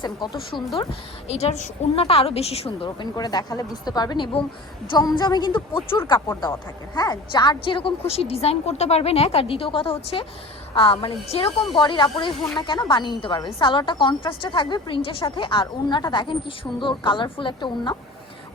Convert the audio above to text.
কত সুন্দর, এটার ওড়নাটা আরো বেশি সুন্দর, ওপেন করে দেখালে বুঝতে পারবেন। এবং জমজমে কিন্তু প্রচুর কাপড় দেওয়া থাকে, হ্যাঁ, যার যেরকম খুশি ডিজাইন করতে পারবেন এক। আর দ্বিতীয় কথা হচ্ছে মানে যেরকম বডির আপুরেই হন না কেন বানিয়ে নিতে পারবেন। সালোয়ারটা কন্ট্রাস্টে থাকবে প্রিন্টের সাথে। আর ওড়নাটা দেখেন কি সুন্দর কালারফুল একটা ওড়না।